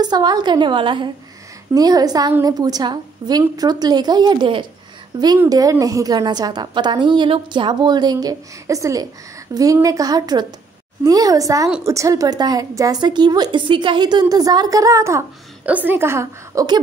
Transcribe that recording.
सवाल करने वाला है। नी होसांग ने पूछा, विंग ट्रुथ लेगा या dare? Wing dare नहीं करना चाहता, पता नहीं ये लोग क्या बोल देंगे, इसलिए विंग ने कहा ट्रुथ। नी होसांग उछल पड़ता है, जैसे कि वो इसी का ही तो इंतजार कर रहा था। उसने कहा, ओके।